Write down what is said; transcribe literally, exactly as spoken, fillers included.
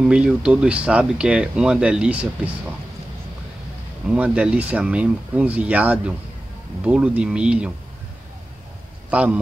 Milho todos sabem que é uma delícia, pessoal. Uma delícia mesmo, cozinhado, bolo de milho, pamonha.